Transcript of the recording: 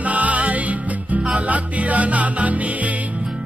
A la tirana nani.